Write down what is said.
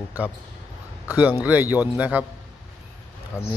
กับ เครื่องเลื่อยยนต์นะครับ ตอนนี้